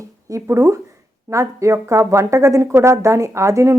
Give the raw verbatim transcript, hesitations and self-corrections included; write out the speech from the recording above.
ఇప్పుడు నా యొక్క వంటగదిని కూడా దాని ఆధీనం.